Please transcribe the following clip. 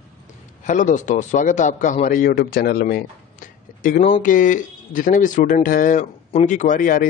Hello दोस्तों, स्वागत है आपका हमारे यूट्यूब चैनल में। इग्नू के जितने भी स्टूडेंट हैं उनकी क्वेरी आ रही।